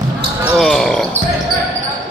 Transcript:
Oh.